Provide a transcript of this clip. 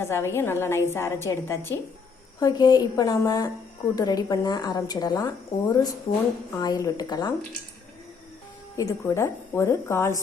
கசாவையும் நல்லா நைஸாக அரைச்சி எடுத்தாச்சு. ஓகே, இப்போ நாம் கூட்டு ரெடி பண்ண ஆரம்பிச்சிடலாம். ஒரு ஸ்பூன் ஆயில் விட்டுக்கலாம். இது கூட ஒரு 1/4.